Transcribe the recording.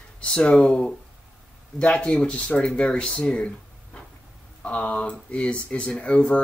So that game, which is starting very soon, is an over.